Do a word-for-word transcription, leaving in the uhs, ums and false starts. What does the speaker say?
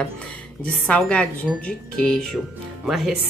De salgadinho de queijo. Uma receita.